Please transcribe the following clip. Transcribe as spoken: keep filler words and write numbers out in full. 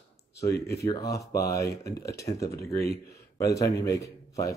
So if you're off by a tenth of a degree, by the time you make five